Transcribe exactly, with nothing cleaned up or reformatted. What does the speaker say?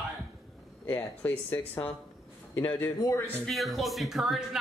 Yeah, play six, huh? You know, dude. War is fear cloaked in courage.